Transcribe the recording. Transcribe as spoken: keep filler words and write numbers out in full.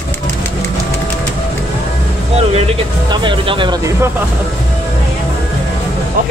Waduh, udah dikit, capek, udah capek berarti. Oke.